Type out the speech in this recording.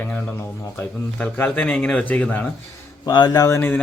എങ്ങനെയുണ്ടെന്ന് നോക്കാം. ഇപ്പം തൽക്കാലത്തേനെ ഇങ്ങനെ വെച്ചേക്കുന്നതാണ്. അപ്പോൾ അല്ലാതെ തന്നെ.